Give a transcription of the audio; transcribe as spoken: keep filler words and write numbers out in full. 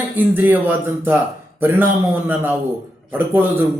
ಇಂದ್ರಿಯವಾದಂಥ ಪರಿಣಾಮವನ್ನು ನಾವು ಪಡ್ಕೊಳ್ಳೋದ್ರ.